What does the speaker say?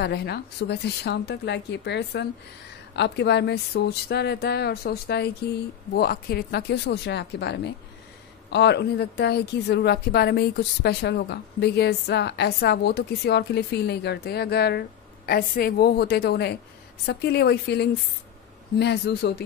रहना सुबह से शाम तक। लाइक ये पर्सन आपके बारे में सोचता रहता है और सोचता है कि वो आखिर इतना क्यों सोच रहा है आपके बारे में, और उन्हें लगता है कि ज़रूर आपके बारे में ही कुछ स्पेशल होगा, because ऐसा वो तो किसी और के लिए फील नहीं करते। अगर ऐसे वो होते तो उन्हें सबके लिए वही फीलिंग्स महसूस होती।